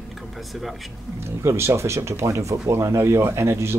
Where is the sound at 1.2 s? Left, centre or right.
Right.